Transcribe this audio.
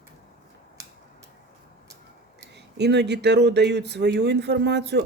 Іноді таро дають свою інформацію.